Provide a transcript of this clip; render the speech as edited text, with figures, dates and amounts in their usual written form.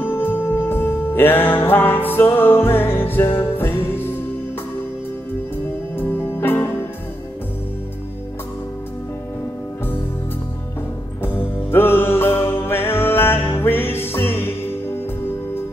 Yeah, heart so much of peace. The love and light we see.